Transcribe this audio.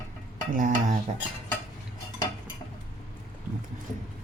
ఇలాగా.